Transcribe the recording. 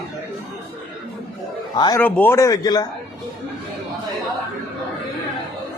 1000 ரூபா போர்டே வைக்கல.